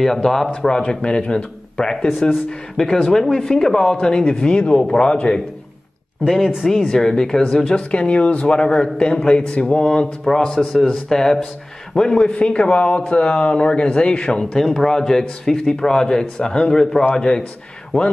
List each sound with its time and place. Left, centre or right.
0.0 s speech: centre
6.2 s speech: centre
14.4 s speech: centre